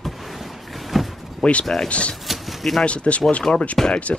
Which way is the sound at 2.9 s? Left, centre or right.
Left.